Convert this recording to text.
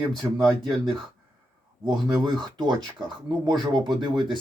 Німців на отдельных вогневих точках. Ну, можемо подивитися.